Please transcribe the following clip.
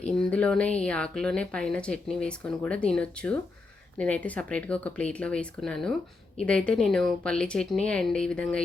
ఇందులోనే ఈ ఆకులోనే పైన చట్నీ వేసుకొని కూడా తినొచ్చు. నేనైతే సపరేట్గా ఒక ప్లేట్లో వేసుకున్నాను. ఇదైతే నేను పల్లి చట్నీ అండ్ ఈ విధంగా.